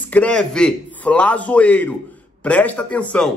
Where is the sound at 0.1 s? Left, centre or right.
Centre.